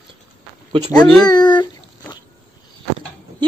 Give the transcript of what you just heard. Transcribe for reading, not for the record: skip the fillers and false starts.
कुछ बोलिए।